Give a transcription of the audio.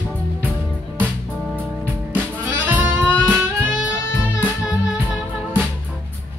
(no speech)